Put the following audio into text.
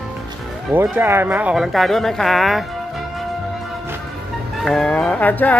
โอ้เจ๊อายมาออกกำลังกายด้วยไหมคะ อ๋ออาเจ๊อาย